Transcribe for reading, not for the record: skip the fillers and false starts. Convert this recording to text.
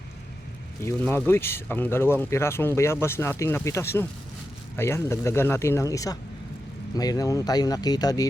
Yun mga gawiks, ang dalawang pirasong bayabas na ating napitas, no. Ayan, dagdagan natin ng isa. Mayroon tayong nakita dito.